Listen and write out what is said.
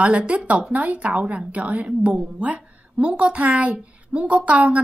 Lại tiếp tục nói với cậu rằng trời ơi em buồn quá, muốn có thai, muốn có con.